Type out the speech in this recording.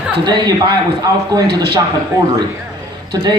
Today you buy it without going to the shop and ordering. Today.